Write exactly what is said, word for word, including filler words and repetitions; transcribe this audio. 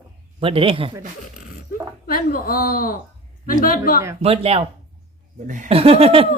เบิดเด้ฮะ มันบ่ออก มันเบิดบ่ เบิดแล้ว บ่ได้